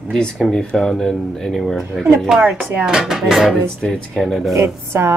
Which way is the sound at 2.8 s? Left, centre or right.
Centre.